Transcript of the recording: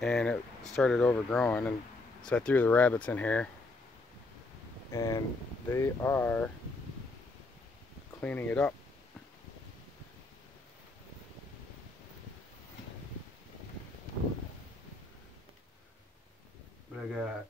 And it started overgrowing, and so I threw the rabbits in here, and they are cleaning it up. But I got